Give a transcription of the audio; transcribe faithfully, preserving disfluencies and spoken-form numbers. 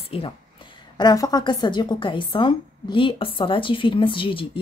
أسئلة. رافقك صديقك عصام للصلاة في المسجد.